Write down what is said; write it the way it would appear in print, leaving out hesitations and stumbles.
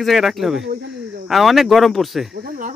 জায়গায় রাখলে হবে। আর অনেক গরম পড়ছে।